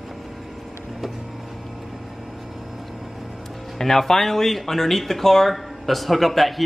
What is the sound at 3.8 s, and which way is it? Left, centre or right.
Speech, centre.